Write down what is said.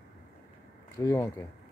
Клеенкой.